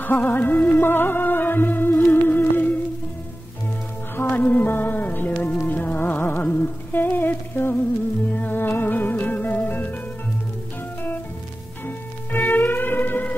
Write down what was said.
한많은 남태평양.